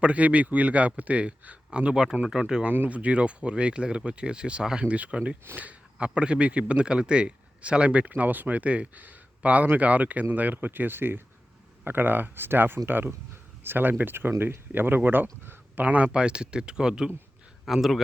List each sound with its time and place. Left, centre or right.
0.0 s a man's voice: right
2.6 s speech: right
3.0 s a man's voice: right
15.8 s speech: right
16.1 s speech: centre
17.7 s speech: centre